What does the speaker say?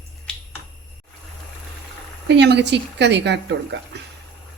അപ്പം നമുക്ക് ചിക്കൻ ഇട്ട് കൊടുക്കാം.